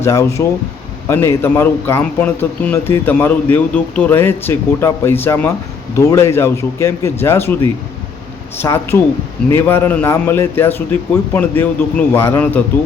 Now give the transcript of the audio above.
જાવશો અને તમારું કામ પણ થતું નથી, તમારું દેવદુઃખ તો રહે જ છે, ખોટા પૈસામાં ધોવડાઈ જાવ છો. કેમ કે જ્યાં સુધી સાચું નિવારણ ના મળે ત્યાં સુધી કોઈ પણ દેવદુઃખનું વારણ થતું.